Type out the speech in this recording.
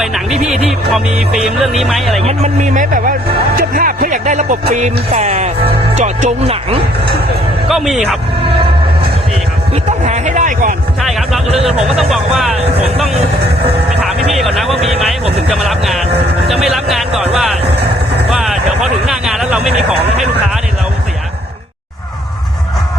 หนังพี่ๆที่พอมีฟิล์มเรื่องนี้ไหมอะไรเงี้ย มันมีไหมแบบว่าเจ้าภาพเขาอยากได้ระบบฟิล์มแต่เจาะจงหนัง ก็มีครับ มีครับ คือต้องหาให้ได้ก่อน ใช่ครับเราคือผมก็ต้องบอกว่าผมต้อง ไปถามพี่ๆก่อนนะว่ามีไหมผมถึงจะมารับงาน ผมจะไม่รับงานก่อนว่า เดี๋ยวพอถึงหน้างานแล้วเราไม่มีของให้ลูกค้าเนี่ยเราเสีย